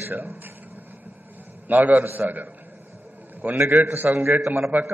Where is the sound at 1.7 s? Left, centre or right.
Right.